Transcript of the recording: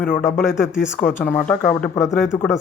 మీరు డబ్బులు అయితే తీసుకోవచ్చు అనమాట. కాబట్టి ప్రతి రైతు కూడా.